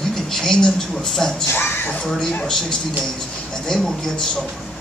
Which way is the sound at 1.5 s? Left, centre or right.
Left.